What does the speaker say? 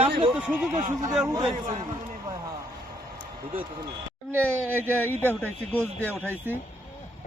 তো সুযোগে সুযোগে উঠে গেছেন। এমনি এই যে ঈদে উঠাইছি, গোজ দিয়ে উঠাইছি।